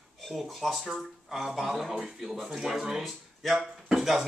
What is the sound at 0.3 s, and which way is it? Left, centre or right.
Speech, centre.